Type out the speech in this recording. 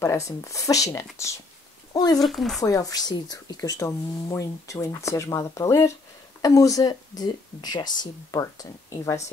Parecem-me fascinantes. Um livro que me foi oferecido e que eu estou muito entusiasmada para ler, A Musa, de Jessie Burton. E vai ser